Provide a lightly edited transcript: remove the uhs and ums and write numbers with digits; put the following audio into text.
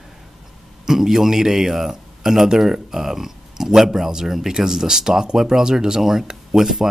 You'll need another web browser because the stock web browser doesn't work with